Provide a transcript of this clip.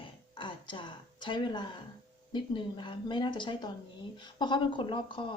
อาจจะใช้เวลานิดนึงนะคะ ไม่น่าจะใช่ตอนนี้ เพราะเขาเป็นคนรอบคอบ